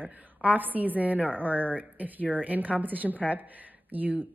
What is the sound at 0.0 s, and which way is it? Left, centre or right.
Speech, right.